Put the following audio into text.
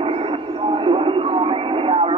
Romania.